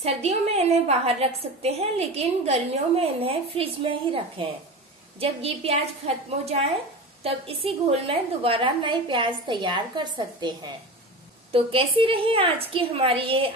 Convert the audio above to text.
सर्दियों में इन्हें बाहर रख सकते हैं, लेकिन गर्मियों में इन्हें फ्रिज में ही रखें। जब ये प्याज खत्म हो जाए तब इसी घोल में दोबारा नए प्याज तैयार कर सकते हैं। तो कैसी रही आज की हमारी ये